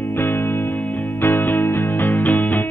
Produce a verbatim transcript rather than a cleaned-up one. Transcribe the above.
(no speech)